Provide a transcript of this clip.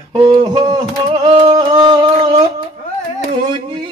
Ho ho ho.